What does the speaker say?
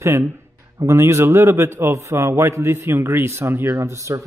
pin. I'm going to use a little bit of white lithium grease on here on the surface.